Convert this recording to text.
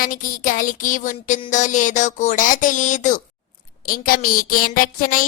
గాలికి ఉంటుందో లేదో కూడా తెలియదు. ఇంకా మీకేం రక్షణ?